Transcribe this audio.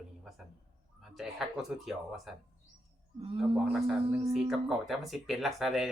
นี้ว่าซั่นมันใจคักก็ทุเที่ยวว่าซั่น เราบอกลักษณะ14กับ9แต่มันสิเป็นลักษณะใด